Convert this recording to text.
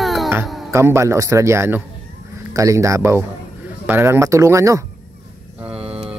Kambal na Australiano. Galing Davao. Para lang matulungan, no?